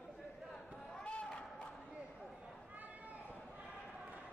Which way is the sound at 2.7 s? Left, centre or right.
Right.